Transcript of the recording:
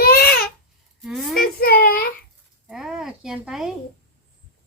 หืม เออเขียนไป